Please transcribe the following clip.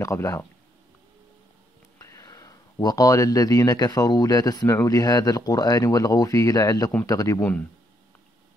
قبلها. وقال الذين كفروا لا تسمعوا لهذا القرآن والغوا فيه لعلكم تغلبون.